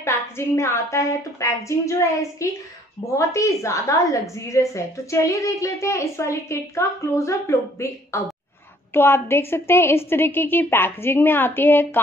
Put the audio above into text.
Packaging में आता है। तो पैकेजिंग जो है इसकी बहुत ही ज्यादा लग्जरियस है। तो चलिए देख लेते हैं इस वाले किट का close up look भी अब। तो आप देख सकते हैं इस तरीके की पैकेजिंग में आती है।